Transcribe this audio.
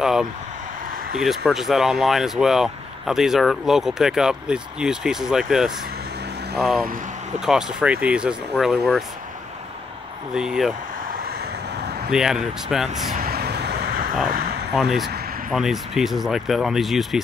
You can just purchase that online as well. Now these are local pickup, these used pieces like this. The cost to freight these isn't really worth the added expense on these pieces like that, on these used pieces.